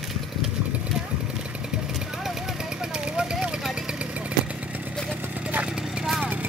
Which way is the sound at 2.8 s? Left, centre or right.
Centre.